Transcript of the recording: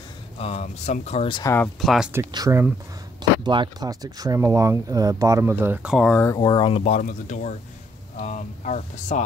Some cars have plastic trim, black plastic trim along the bottom of the car or on the bottom of the door. Our Passat